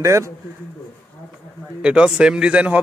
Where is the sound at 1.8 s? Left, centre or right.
Centre.